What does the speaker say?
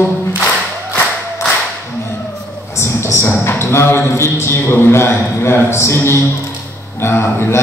Asante sana. Tunao wenyeviti wa wilaya, wilaya ya Kusini na wilaya.